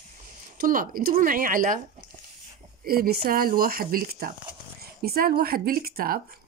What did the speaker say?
طلاب، انتبهوا معي على مثال واحد بالكتاب. مثال واحد بالكتاب.